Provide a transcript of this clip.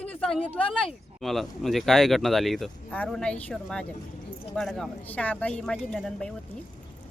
सांगितलं नाही. मला म्हणजे काय घटना झाली इथं? अरुणा ईश्वर महाजन, बडगाव. शारदा ही माझी ननंदबाई होती.